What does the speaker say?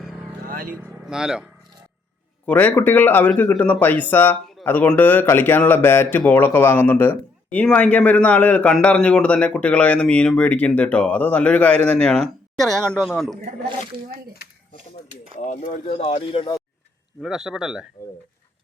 നാലോ? കുറേ കുട്ടികൾ അവർക്ക് കിട്ടുന്ന പൈസ അതുകൊണ്ട് കളിക്കാനുള്ള ബാറ്റ് ബോളൊക്കെ വാങ്ങുന്നുണ്ട്. മീൻ വാങ്ങിക്കാൻ വരുന്ന ആളുകൾ കണ്ടറിഞ്ഞുകൊണ്ട് തന്നെ കുട്ടികളെ കയ്യിൽ നിന്ന് മീനും മേടിക്കുന്നുണ്ട് കേട്ടോ. അത് നല്ലൊരു കാര്യം തന്നെയാണ്. ഞാൻ കണ്ടു വന്ന് കണ്ടു. നിങ്ങൾ കഷ്ടപ്പെട്ടല്ലേ?